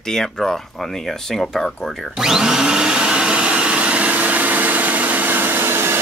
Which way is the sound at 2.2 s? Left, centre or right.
Centre.